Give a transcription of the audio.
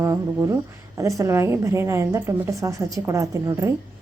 ಹುಡುಗರು. ಅದ್ರ ಸಲುವಾಗಿ ಬರೀ ನಾ ಟೊಮೆಟೊ ಸಾಸ್ ಹಚ್ಚಿ ಕೊಡತ್ತೀನಿ ನೋಡ್ರಿ.